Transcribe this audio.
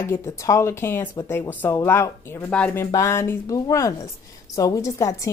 Get the taller cans, but they were sold out. Everybody been buying these Bluerunners. So we just got 10